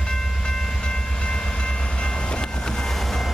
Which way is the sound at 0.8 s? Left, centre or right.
Left.